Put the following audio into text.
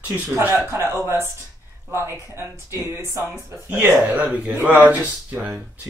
Two Swedish. Kind of almost like and do songs with. Yeah, that'd be good. Well, I just, you know, two.